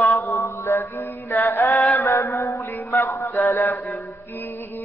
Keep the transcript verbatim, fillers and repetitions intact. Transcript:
الذين آمنوا لما اختلفوا فيه.